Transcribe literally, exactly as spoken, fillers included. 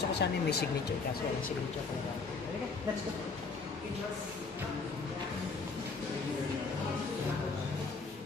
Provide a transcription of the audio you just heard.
Gusto ko sana yung may signature kaso walang signature. Halika, let's go.